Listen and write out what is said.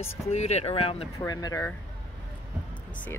Just glued it around the perimeter. You see.